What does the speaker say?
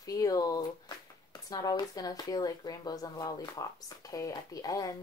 It's not always going to feel like rainbows and lollipops, okay? At the end,